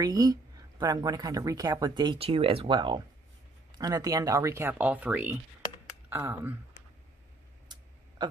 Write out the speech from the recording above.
But I'm going to kind of recap with day 2 as well. And at the end, I'll recap all three of